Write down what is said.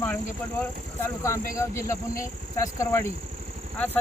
म्हाळुंगे पडवळ, तालुका आंबेगाव, जिल्हा पुणे, चासकरवाडी. आज.